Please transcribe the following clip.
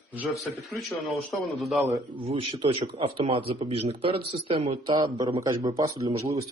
Вже все підключено, налаштовано, додали в щиточок автомат запобіжник перед системою та перемикач байпасу для можливості.